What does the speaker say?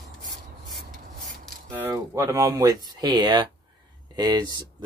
So what I'm on with here is